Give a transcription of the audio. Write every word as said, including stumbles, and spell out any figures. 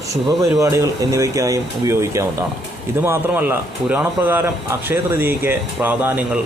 ശുഭപരിപാടികൾ എന്നിവയ്ക്കായും ഉപയോഗിക്കാവുന്നതാണ്. ഇത് മാത്രമല്ല, പുരാണപ്രകാരം അക്ഷയ തൃതീയയ്ക്ക് പ്രാധാന്യങ്ങൾ.